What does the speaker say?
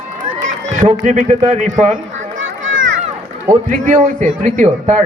সবজি বিক্রেতা রিফান। ও তৃতীয় হয়েছে, তৃতীয়, থার্ড।